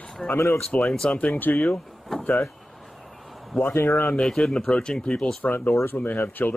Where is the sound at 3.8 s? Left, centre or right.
Left.